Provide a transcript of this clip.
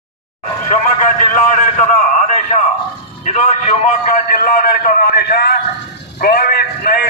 ಶಿವಮೊಗ್ಗ ಜಿಲ್ಲಾಡಳಿತದ ಆದೇಶ ಇದು. ಶಿವಮೊಗ್ಗ ಜಿಲ್ಲಾಡಳಿತದ ಆದೇಶ. ಕೋವಿಡ್-19.